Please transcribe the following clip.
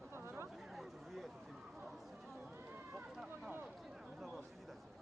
알아? 위에.